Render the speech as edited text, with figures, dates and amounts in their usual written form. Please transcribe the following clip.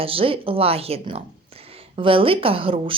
Кажи лагідно. Велика груша.